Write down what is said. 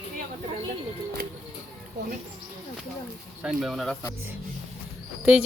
তো এই।